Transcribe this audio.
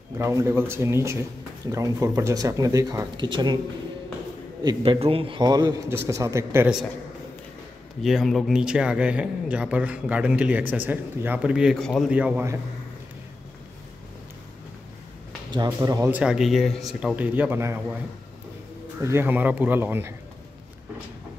Ground level से नीचे ground floor पर जैसे आपने देखा किचन, एक बेडरूम, हॉल जिसके साथ एक टेरेस है। तो ये हम लोग नीचे आ गए हैं जहाँ पर गार्डन के लिए एक्सेस है। तो यहाँ पर भी एक हॉल दिया हुआ है जहाँ पर हॉल से आगे ये sit out area बनाया हुआ है। और ये हमारा पूरा लॉन है।